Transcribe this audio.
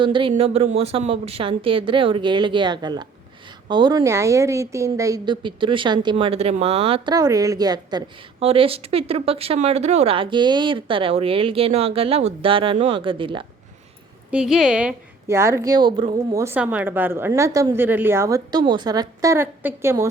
ಅಂದರೆ ಇನ್ನೊಬ್ಬರು ಮೋಸ ಮಾಡ್ಬಿಟ್ಟು ಶಾಂತಿ ಇದ್ದರೆ ಅವ್ರಿಗೆ ಏಳಿಗೆ ಆಗಲ್ಲ. ಅವರು ನ್ಯಾಯ ರೀತಿಯಿಂದ ಇದ್ದು ಪಿತೃಶಾಂತಿ ಮಾಡಿದ್ರೆ ಮಾತ್ರ ಅವ್ರು ಏಳಿಗೆ ಆಗ್ತಾರೆ. ಅವ್ರು ಎಷ್ಟು ಪಿತೃಪಕ್ಷ ಮಾಡಿದ್ರೂ ಅವ್ರು ಹಾಗೇ ಇರ್ತಾರೆ. ಅವ್ರು ಏಳಿಗೆನೂ ಆಗಲ್ಲ, ಉದ್ಧಾರನೂ ಆಗೋದಿಲ್ಲ. ಹೀಗೆ ಯಾರಿಗೆ ಒಬ್ರಿಗೂ ಮೋಸ ಮಾಡಬಾರ್ದು. ಅಣ್ಣ ತಮ್ಮಂದಿರಲ್ಲಿ ಯಾವತ್ತೂ ಮೋಸ, ರಕ್ತ ರಕ್ತಕ್ಕೆ ಮೋಸ.